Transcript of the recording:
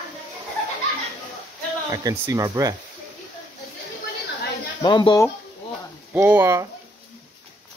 I can see my breath. Mambo. Poa.